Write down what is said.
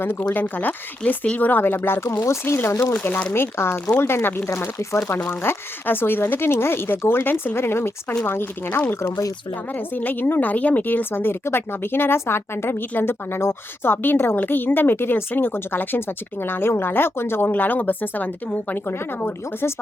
வந்து golden colour, இல்லை சில்வரும் அவைலபிளாக இருக்கும். மோஸ்ட்லி இதில் வந்து உங்களுக்கு எல்லாருமே கோல்டன் அப்படின்ற மாதிரி ப்ரிஃபர் பண்ணுவாங்க. ஸோ இது வந்துட்டு நீங்கள் இதை கோல்டன் சில்வர் ரெண்டுமே மிக்ஸ் பண்ணி வாங்கிக்கிட்டீங்கன்னா உங்களுக்கு ரொம்ப யூஸ்ஃபுல்லாக. ரெசினில் இன்னும் நிறைய மெட்டீரியல்ஸ் வந்து இருக்குது. பட் நான் பிகினராக ஸ்டார்ட் பண்ணுறேன், வீட்டிலேருந்து பண்ணணும் ஸோ அப்படின்றவங்களுக்கு இந்த மெட்டீரியல்ஸில் நீங்கள் கொஞ்சம் கலெக்ஷன்ஸ் வச்சுக்கிட்டீங்கனாலே உங்களால் உங்கள் பிஸ்னஸை வந்துட்டு மூவ் பண்ணி கொண்டு நம்ம முடியும். பிஸ்னஸ்.